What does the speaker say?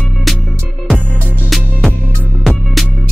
(no speech)